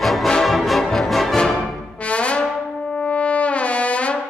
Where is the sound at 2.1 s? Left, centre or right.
Left.